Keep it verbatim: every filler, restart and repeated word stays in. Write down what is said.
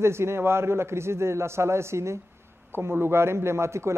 Del cine de barrio, la crisis de la sala de cine como lugar emblemático de la